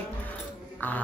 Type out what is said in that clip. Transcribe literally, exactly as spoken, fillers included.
A.